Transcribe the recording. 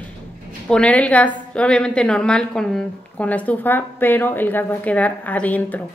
Poner el gas, obviamente normal con la estufa, pero el gas va a quedar adentro.